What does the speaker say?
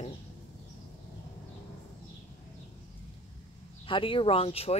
How do your wrong choices